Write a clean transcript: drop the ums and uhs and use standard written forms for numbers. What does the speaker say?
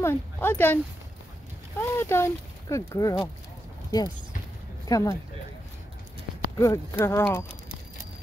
On. All done. All done. Good girl. Yes. Come on. Good girl.